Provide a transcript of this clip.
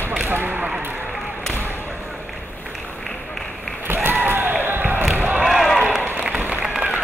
まあ、冷めませんでした。